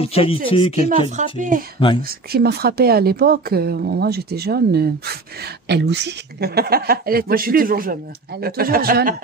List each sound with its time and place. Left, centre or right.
0.0 s speech: left
1.1 s speech: right